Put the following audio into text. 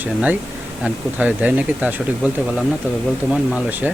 নাই, অ্যান্ড কোথায় দেয় নাকি তা সঠিক বলতে পারলাম না। তবে বর্তমান মালয়েশিয়ায়।